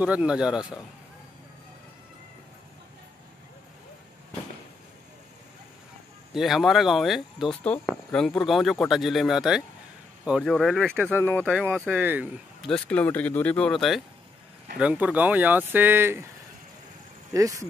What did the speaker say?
खूबसूरत नज़ारा सा। ये हमारा गांव है दोस्तों, रंगपुर गांव, जो कोटा ज़िले में आता है। और जो रेलवे स्टेशन होता है वहाँ से 10 किलोमीटर की दूरी पे होता है रंगपुर गांव। यहाँ से इस